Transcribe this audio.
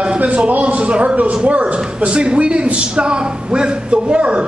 It's been so long since I heard those words. But see, we didn't stop with the words.